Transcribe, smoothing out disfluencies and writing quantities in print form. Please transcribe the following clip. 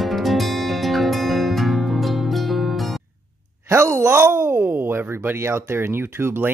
Hello, everybody out there in YouTube land.